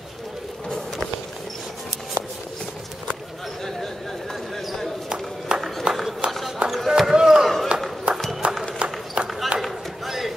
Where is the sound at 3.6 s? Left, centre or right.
Centre.